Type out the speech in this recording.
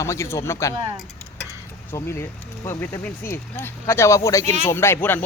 มากินส้มนำกัน ส้มอีหลี เพิ่มวิตามินซี เขาเจ้าว่าผู้ใดกินส้มได้ผู้นั้น